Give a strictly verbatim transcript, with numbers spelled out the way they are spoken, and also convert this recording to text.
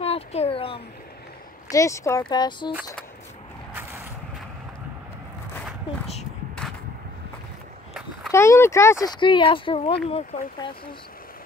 After um this car passes. Which, so I'm gonna cross the street after one more car passes.